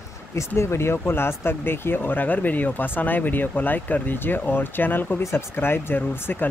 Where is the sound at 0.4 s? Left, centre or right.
Left.